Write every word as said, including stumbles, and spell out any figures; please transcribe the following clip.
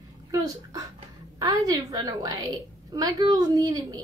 He goes, I didn't run away. My girls needed me.